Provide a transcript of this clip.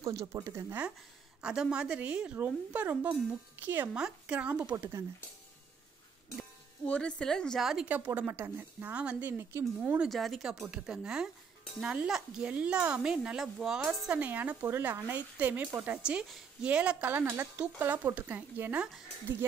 கொஞ்சம் போட்டுக்கோங்க. அதை மாதிரி ரொம்ப ரொம்ப முக்கியமாக கிராம்பு போட்டுக்கோங்க. ஒரு சிலர் ஜாதிக்காய் போட மாட்டாங்க. நான் வந்து இன்றைக்கி 3 ஜாதிக்காய் போட்டிருக்கேங்க. நல்லா எல்லாமே நல்லா வாசனையான பொருள் அனைத்தையுமே போட்டாச்சு. ஏலக்காய்லாம் நல்லா தூக்கலாக போட்டிருக்கேன். ஏன்னா இது